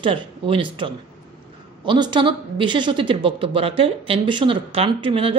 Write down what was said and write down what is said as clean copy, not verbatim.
Winston. অনুষ্ঠানত বিশেষ অতিথির বক্তব্য রাখে এনভিশনের কান্ট্রি ম্যানেজার।